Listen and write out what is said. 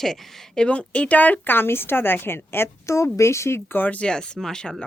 এবং এটার কামিজটা দেখেন এত বেশি গর্জিয়াস, মাশাআল্লাহ।